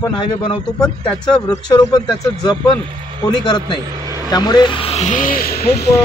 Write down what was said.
आपण हायवे बनवतो, पण त्याचं वृक्षारोपण, त्याचं जपन कोणी करत नाही. त्यामुळे ही खूप.